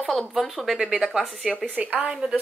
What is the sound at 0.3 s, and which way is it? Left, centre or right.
Speech, centre.